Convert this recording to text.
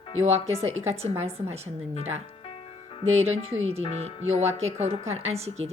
여호와께서 이같이 말씀하셨느니라. 내일은 휴일이니 여호와께 거룩한 안식일이라.